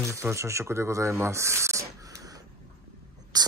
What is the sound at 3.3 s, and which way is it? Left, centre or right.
Speech, centre.